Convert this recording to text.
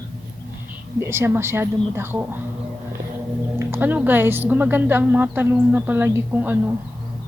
Hindi siya masyado mudako. Ano guys, gumaganda ang mga talong na palagi kong ano.